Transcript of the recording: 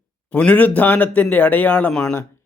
പുനരുത്ഥാനത്തിന്റെ അടയാളമാണ്.